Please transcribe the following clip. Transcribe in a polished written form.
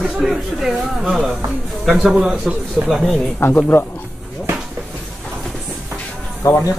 Kan sebelahnya ini. Angkut, bro. Kawannya.